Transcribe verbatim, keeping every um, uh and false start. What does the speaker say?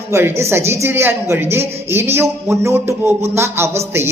കഴിഞ്ഞ് സജി ചെറിയാനും കഴിഞ്ഞ് ഇനിയും മുന്നോട്ട് പോകുന്ന അവസ്ഥയിൽ.